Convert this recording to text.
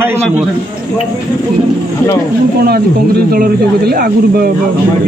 କ'ଣ ଆଜି କଂଗ୍ରେସ ଦଳରେ ଯୋଗ ଦେଲେ? ଆଗରୁ।